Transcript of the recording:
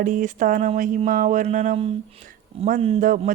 स्थानमहिमावर्णनं. मंद.